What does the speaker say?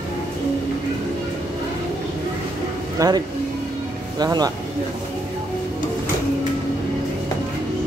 Nah, Rik. Silahkan, Pak.